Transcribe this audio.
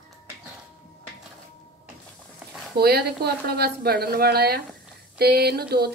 کھویا دیکھو اپنا بس بنن والا آ، تے ایہنوں دو